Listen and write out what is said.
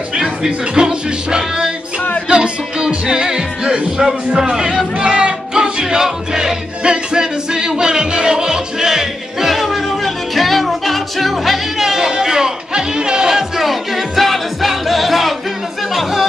These are Gucci stripes, those some Gucci. Yeah, Gucci all day. Mix Hennessy with a little OJ. Yeah, we don't really care about you, haters. Haters. Get dollars, dollars. Demons in my hood.